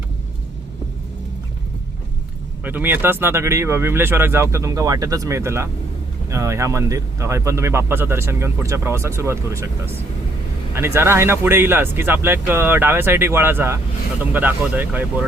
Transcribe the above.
तुम्ही येताच ना तगडी विमलेश्वराक जावक तर तुमका वाटेतच मिळतला ह्या मंदिर. तर हय पण तुम्ही बाप्पाचं दर्शन घेऊन पुढच्या प्रवासाक सुरुवात करू शकतास. आणि जरा आहे ना पुढे इलास कीच आपल्या एक डाव्या साईडीक वळाचा, तर तुमका दाखवतोय खंय बोर्ड.